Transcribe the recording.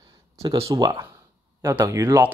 这个数啊，要等于 log。